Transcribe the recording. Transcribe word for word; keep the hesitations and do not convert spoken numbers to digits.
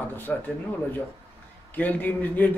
Zaten ne olacak? Geldiğimiz nerede?